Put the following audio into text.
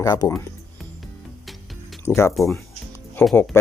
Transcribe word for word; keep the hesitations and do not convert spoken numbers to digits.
ครับผม นี่ครับผม หกหก